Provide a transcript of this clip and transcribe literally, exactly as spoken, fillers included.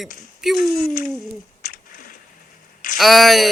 ปิ้ว ไอ